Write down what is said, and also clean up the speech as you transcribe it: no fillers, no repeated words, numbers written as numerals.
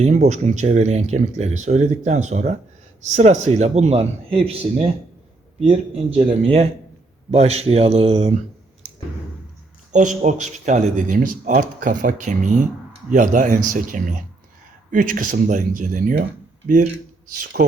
Beyin boşluğunu çevreleyen kemikleri söyledikten sonra sırasıyla bunların hepsini bir incelemeye başlayalım. Os occipitale dediğimiz art kafa kemiği ya da ense kemiği. Üç kısımda inceleniyor. Bir,